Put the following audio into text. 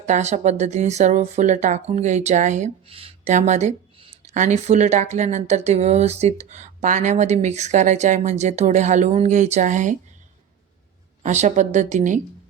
अशा पद्धतीने सर्व फुलं टाकून घ्यायचे आहे त्यामध्ये आणि फुलं टाकल्यानंतर ते व्यवस्थित पाण्यामध्ये मिक्स करायचे आहे, म्हणजे थोडे हलवून घ्यायचे आहे अशा पद्धतीने.